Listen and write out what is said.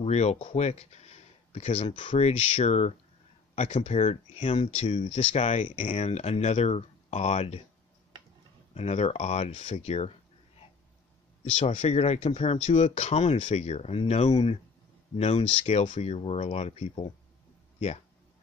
Real quick, because I'm pretty sure I compared him to this guy and another odd figure. So I figured I'd compare him to a common figure, a known scale figure where a lot of people, yeah.